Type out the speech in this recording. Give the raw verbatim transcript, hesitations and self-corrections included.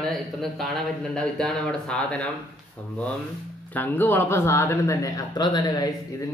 ഇപ്പൊ നിങ്ങൾക്ക് കാണാൻ പറ്റുന്നുണ്ടാവും, ഇതാണ് നമ്മുടെ സാധനം. സംഭവം ചങ്ക് പൊളപ്പ സാധനം തന്നെ, അത്ര തന്നെ ഗൈസ്. ഇതിന്.